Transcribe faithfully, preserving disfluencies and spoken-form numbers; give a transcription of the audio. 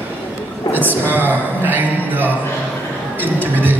It's uh, kind of intimidating.